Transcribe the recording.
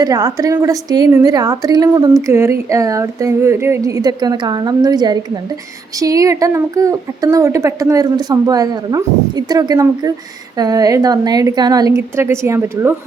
രാത്രിയിലും കൂടെ സ്റ്റേ നിന്ന് രാത്രിയിലും കൂടെ ഒന്ന് കയറി അവിടുത്തെ ഒരു ഇതൊക്കെ ഒന്ന് കാണണം എന്ന് വിചാരിക്കുന്നുണ്ട്. പക്ഷേ ഈ വട്ടം നമുക്ക് പെട്ടെന്ന് പോയിട്ട് പെട്ടെന്ന് വരുന്നൊരു സംഭവമായ കാരണം ഇത്രയൊക്കെ നമുക്ക് എന്താ പറയുക എടുക്കാനോ അല്ലെങ്കിൽ ഇത്രയൊക്കെ ചെയ്യാൻ പറ്റുള്ളൂ.